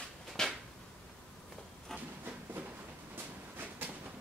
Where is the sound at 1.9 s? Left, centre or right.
Centre.